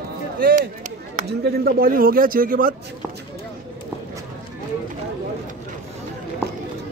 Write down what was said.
जिनका जिनका बॉलिंग हो गया 6 के बाद।